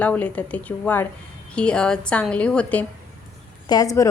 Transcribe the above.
लावले तर त्याची वाढ ही चांगली होते. त्याचबरोबर.